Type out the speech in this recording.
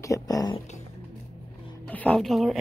Get back. A $5.